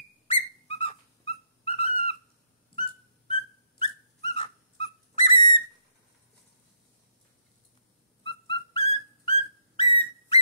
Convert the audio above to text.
(no speech)